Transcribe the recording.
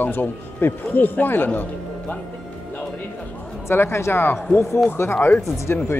当中被破坏了呢？再来看一下胡夫和他儿子之间的对。